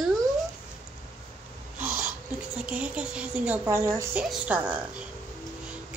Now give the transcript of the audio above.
Looks like I guess has a little brother or sister.